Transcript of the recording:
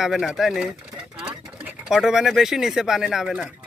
নাবে না, তাই নি? অটো মানে বেশি নিচে পানি নাবে না।